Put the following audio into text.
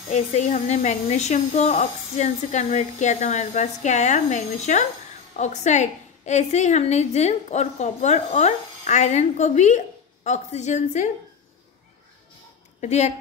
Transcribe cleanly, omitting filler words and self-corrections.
ऐसे ही हमने मैग्नीशियम को ऑक्सीजन से कन्वर्ट किया तो हमारे पास क्या आया? Magnesium oxide. ऐसे ही हमने जिंक और कॉपर और आयरन को भी ऑक्सीजन से रिएक्ट।